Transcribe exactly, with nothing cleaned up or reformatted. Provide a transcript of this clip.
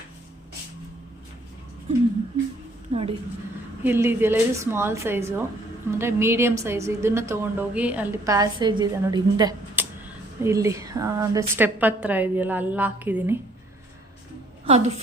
ನೋಡಿ, ಇಲ್ಲಿದೆಯಲ್ಲ, ಇದು small size, ಅಂದರೆ ಮೀಡಿಯಮ್ ಸೈಜು. ಇದನ್ನು ತೊಗೊಂಡೋಗಿ ಅಲ್ಲಿ ಪ್ಯಾಸೇಜ್ ಇದೆ ನೋಡಿ ಹಿಂದೆ, ಇಲ್ಲಿ ಅಂದರೆ ಸ್ಟೆಪ್ ಹತ್ರ ಇದೆಯಲ್ಲ, ಅಲ್ಲಿ ಹಾಕಿದ್ದೀನಿ ಅದು.